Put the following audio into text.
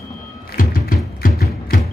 (no speech)